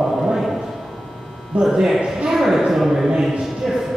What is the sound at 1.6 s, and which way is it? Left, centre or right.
Speech, centre.